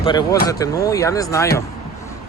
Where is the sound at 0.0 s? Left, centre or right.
Centre.